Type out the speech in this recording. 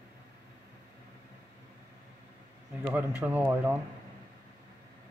Let me go ahead and turn the light on.